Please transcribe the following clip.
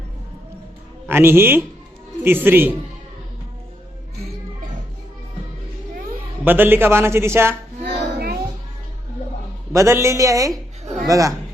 आणि ही तिसरी. बदलली का बाणाची दिशा? बदललेली आहे बघा.